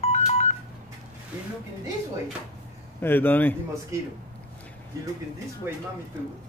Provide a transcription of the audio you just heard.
He looking this way. Hey, Donnie. The mosquito. He looking this way, mommy too.